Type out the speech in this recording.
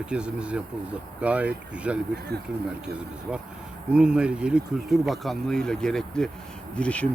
Merkezimiz yapıldı. Gayet güzel bir kültür merkezimiz var. Bununla ilgili Kültür Bakanlığı ile gerekli girişim.